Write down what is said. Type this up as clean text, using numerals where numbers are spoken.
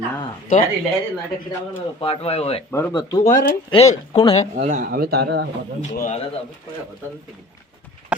તો? Larry Larry નાટક કર્યા પાટવાય હોય. બરોબર, તું હોય રે. એ કોણ હે? હવે તારે હાલે તો હવે કોઈ હોતો નથી.